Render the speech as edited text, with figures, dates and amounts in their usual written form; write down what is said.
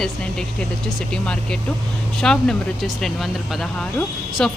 S9 textile వచ్చి city market, shop number వచ్చేసి 216. So.